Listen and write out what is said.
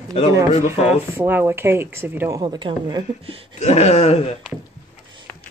I don't want room half flour cakes if you don't hold the camera.